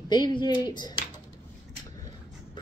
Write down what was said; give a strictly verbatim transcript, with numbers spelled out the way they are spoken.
Baby gate.